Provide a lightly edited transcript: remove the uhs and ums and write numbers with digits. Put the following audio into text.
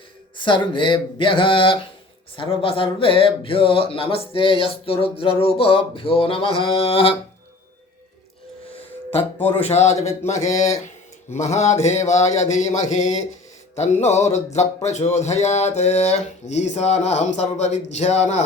సర్వేభ్యః సర్వసర్వేభ్యో నమస్తే యస్తు రుద్రరూపోభ్యో నమః. తత్పురుషాయ విద్మహే మహాదేవాయ ధీమహి తన్నో రుద్ర ప్రచోదయాత్. ఈశానాం సర్వవిద్యానాం.